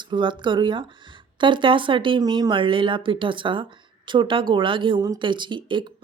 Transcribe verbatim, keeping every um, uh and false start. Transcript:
सुरुवात करूया. तर त्यासाठी मी मळलेला पिठाचा छोटा गोळा घेऊन त्याची एक.